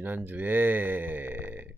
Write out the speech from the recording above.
지난주에.